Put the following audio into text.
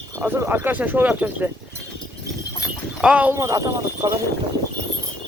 Hazır arkadaşlar, şov yapacağım size. Aa, olmadı, atamadım. Kamera.